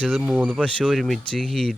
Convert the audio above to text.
ഇത് 3 പശു ഒരുമിച്ച്.